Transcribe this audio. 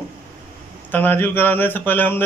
तनाजुल कराने से पहले हमने।